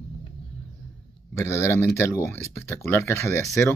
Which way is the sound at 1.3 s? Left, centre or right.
Centre.